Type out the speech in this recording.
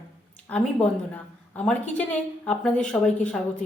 আমি বন্দনা, আমার কিচেনে আপনাদের সবাইকে স্বাগত।